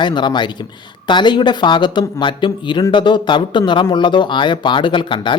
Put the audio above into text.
നിറമായിരിക്കും. തലയുടെ ഭാഗത്തും മറ്റും ഇരുണ്ടതോ തവിട്ടു നിറമുള്ളതോ ആയ പാടുകൾ കണ്ടാൽ.